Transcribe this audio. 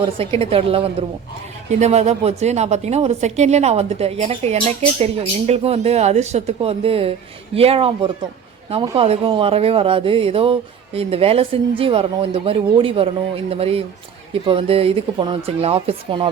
ஒரு செகண்ட் தேர்டில் வந்துடுவோம். இந்த மாதிரி தான் போச்சு. நான் பார்த்தீங்கன்னா ஒரு செகண்ட்லேயே நான் வந்துட்டேன். எனக்கே தெரியும், எங்களுக்கும் வந்து அதிர்ஷ்டத்துக்கும் வந்து ஏழாம் பொருத்தம், நமக்கும் அதுக்கும் வரவே வராது. ஏதோ இந்த வேலை செஞ்சு வரணும், இந்த மாதிரி ஓடி வரணும், இந்த மாதிரி இப்போ வந்து இதுக்கு போனோம்னு வச்சுங்களேன், ஆஃபீஸ் போனோம்.